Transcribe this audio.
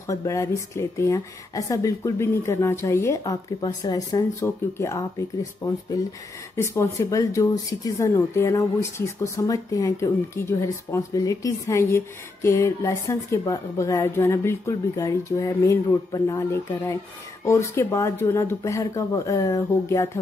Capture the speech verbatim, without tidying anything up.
बहुत बड़ा रिस्क लेते हैं। ऐसा बिल्कुल भी नहीं करना चाहिए। आपके पास लाइसेंस हो, क्योंकि आप एक रिस्पॉन्सिबल रिस्पॉन्सिबल जो सिटीज़न होते हैं ना, वो इस चीज़ को समझते हैं कि उनकी जो है रिस्पॉन्सिबिलिटीज़ हैं ये कि लाइसेंस के बगैर जो है ना बिल्कुल भी गाड़ी जो है मेन रोड पर ना लेकर आए। और उसके बाद जो ना दोपहर का हो गया था।